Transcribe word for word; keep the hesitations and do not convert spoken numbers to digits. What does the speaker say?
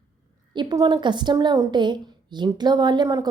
ఇప్పుడు మనం కష్టంలో ఉంటే ఇంట్లో వాళ్ళే మనకు.